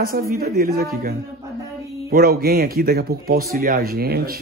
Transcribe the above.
Essa vida deles aqui, cara. Por alguém aqui, daqui a pouco pra auxiliar a gente.